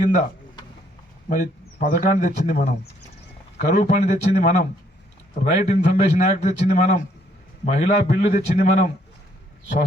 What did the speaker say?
కింద మరి పథకాన్ని తెచ్చింది మనం, కరువు పని తెచ్చింది మనం, right information act తెచ్చింది మనం, మహిళా బిల్లు తెచ్చింది మనం.